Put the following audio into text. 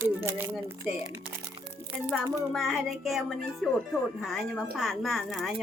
ตื่นได้เงินแสน เป็นว่ามือมาให้ได้แก้วมันในโชดโทษหาอย่ามาผ่านมาหนา